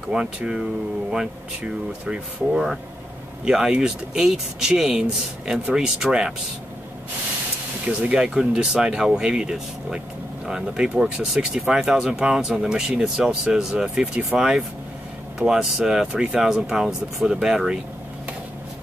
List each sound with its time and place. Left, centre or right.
0.1 s speech: centre
3.4 s speech: centre
8.0 s speech: centre
16.1 s speech: centre
16.3 s speech: centre